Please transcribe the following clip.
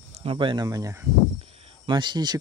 Apa ya namanya? Masih.